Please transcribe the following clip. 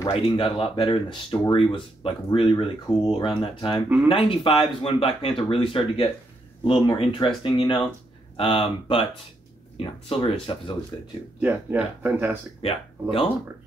Writing got a lot better, and the story was like really, really cool around that time. 95 is when Black Panther really started to get a little more interesting, you know. But you know, Silver Age stuff is always good too. Yeah, fantastic. Yeah. I love Silver Age.